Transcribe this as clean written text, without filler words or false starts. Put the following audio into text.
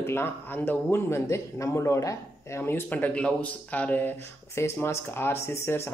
இருக்கலாம். அந்த வூண்ட் வந்து நம்ம யூஸ் பண்ணுற gloves or face mask or scissors.